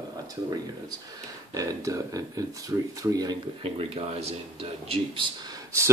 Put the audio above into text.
artillery units, and three angry guys and jeeps.